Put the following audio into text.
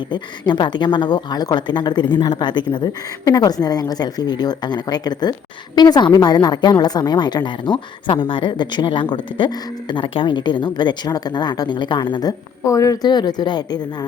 ഞാൻ പ്രാർത്ഥിക്കാൻ പറഞ്ഞപ്പോൾ ആൾ കുളത്തിന്റെ അങ്ങോട്ട് തിരിഞ്ഞാണ് പ്രാർത്ഥിക്കുന്നത്. പിന്നെ കുറച്ച് നേരം ഞങ്ങൾ സെൽഫി വീഡിയോ അങ്ങനെ കുറേയൊക്കെ എടുത്ത് പിന്നെ സ്വാമിമാർ നിറയ്ക്കാനുള്ള സമയമായിട്ടുണ്ടായിരുന്നു. സ്വാമിമാർ ദക്ഷിണെല്ലാം കൊടുത്തിട്ട് നിറയ്ക്കാൻ വേണ്ടിയിട്ടിരുന്നു. ഇപ്പോൾ ദക്ഷിണ കൊടുക്കുന്നതാണ് കേട്ടോ നിങ്ങൾ കാണുന്നത്. ഓരോരുത്തരും ഓരോരുത്തരായിട്ട് ഇരുന്നാണ്.